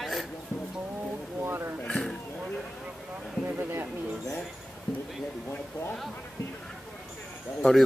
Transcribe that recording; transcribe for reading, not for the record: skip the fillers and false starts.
Cold water. Whatever that means. How do you